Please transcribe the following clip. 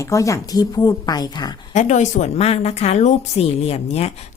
ก็อย่างที่พูดไปค่ะ และโดยส่วนมากนะคะ รูปสี่เหลี่ยมเนี้ย